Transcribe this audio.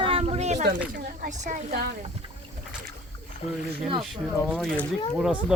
Ben buraya bakacağım. Aşağıya. Şöyle geniş bir alana geldik. Burası da